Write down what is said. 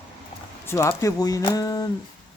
저 앞에 보이는